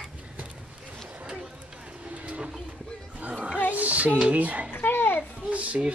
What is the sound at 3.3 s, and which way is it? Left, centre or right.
Music, right.